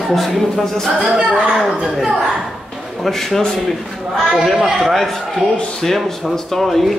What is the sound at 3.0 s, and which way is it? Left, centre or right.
Speech, centre.